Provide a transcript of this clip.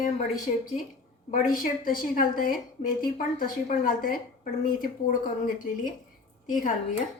बडीशेपची. बडीशेप तशी घालता येईल, मेथी पण तशी पण घालता येईल, पण मी इथे पूड करून घेतलेली आहे, ती घालूया.